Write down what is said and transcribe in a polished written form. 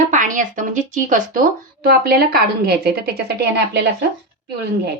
पाणी असतं म्हणजे चीक असतो तो आपल्याला काढून घ्यायचा आहे. तर त्याच्यासाठी यांना आपल्याला असं पिळून घ्यायचं.